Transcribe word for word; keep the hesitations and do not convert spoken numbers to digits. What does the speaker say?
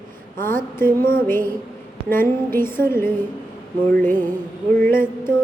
ஆத்துமாவே நன்றி சொல்லு முழு உள்ளத்தோ.